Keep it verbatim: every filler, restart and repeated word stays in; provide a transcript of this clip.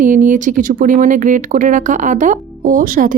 নিয়ে নিয়েছি কিছু পরিমাণে গ্রেট করে রাখা আদা ও সাথে।